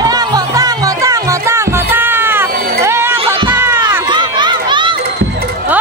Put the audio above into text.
Anggota, anggota, anggota, anggota. Anggota.